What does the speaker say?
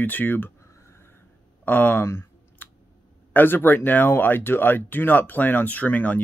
YouTube. As of right now, I do not plan on streaming on